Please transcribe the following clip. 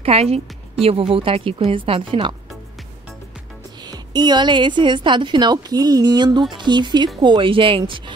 E eu vou voltar aqui com o resultado final. E olha esse resultado final, que lindo que ficou, gente.